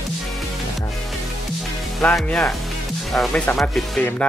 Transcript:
นะครับ ร่างเนี้ย ไม่สามารถปิดเฟรมได้